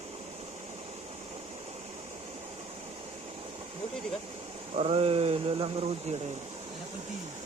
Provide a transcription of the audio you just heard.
मोठी होती का? अरे, लय लांगर होती रे. अरे पण ती.